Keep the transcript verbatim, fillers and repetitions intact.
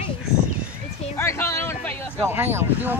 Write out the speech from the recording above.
All right, Colin, I want to fight you. Let's go. Yo, hang on. We doing.